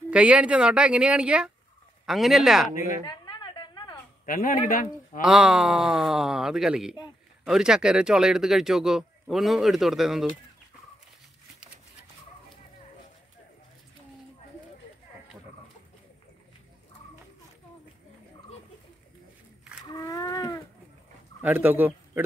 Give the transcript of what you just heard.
കൈ കാണിച്ച നോട്ടാ, എങ്ങനെയാ കാണിക്കാ? അങ്ങനെയല്ല. ആ, അത് കലക്കി. ഒരു ചക്കര ചുള എടുത്ത് കഴിച്ചു നോക്കോ. ഒന്ന് എടുത്തു കൊടുത്തേ നന്ദു. എടുത്തോക്കോ.